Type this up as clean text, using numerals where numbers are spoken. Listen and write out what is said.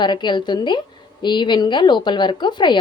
వరకు వెళ్తుంది, ఈవెన్గా లోపల వరకు ఫ్రై.